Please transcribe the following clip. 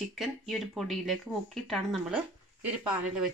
Chicken ഈ ഒരു പൊടിയിലേക്ക് മുക്കിയിട്ടാണ് നമ്മൾ ഈ ഒരു പാനിൽ.